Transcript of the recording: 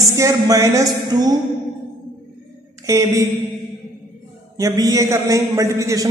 Square minus 2ab या BA कर लें मल्टीप्लिकेशन।